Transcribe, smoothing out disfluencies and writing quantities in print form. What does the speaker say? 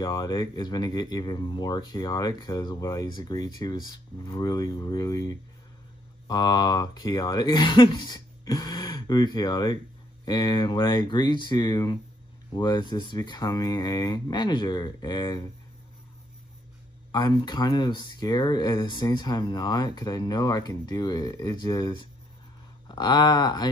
Chaotic. It's gonna get even more chaotic because what I agreed to is really, really chaotic. Really chaotic. And what I agreed to was just becoming a manager, and I'm kind of scared at the same time not, because I know I can do it. It just, I